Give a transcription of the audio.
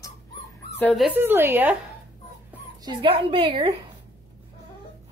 So this is Leah. She's gotten bigger.